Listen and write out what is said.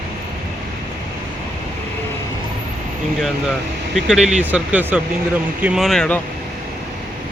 இங்கே அந்த பிக்கடிலி சர்க்கஸ் அப்படிங்கிற முக்கியமான இடம்.